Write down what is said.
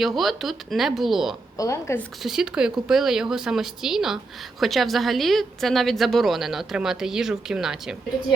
Його тут не було. Оленка з сусідкою купили його самостійно, хоча взагалі це навіть заборонено тримати їжу в кімнаті. Тут є.